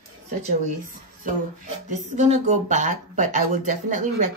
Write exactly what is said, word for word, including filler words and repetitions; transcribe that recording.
Such a waste. So this is gonna go back, but I will definitely recommend.